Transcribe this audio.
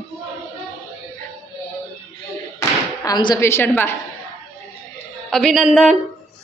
आमचं पेशंट बा. अभिनंदन.